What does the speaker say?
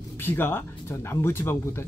비가 저 남부지방보다.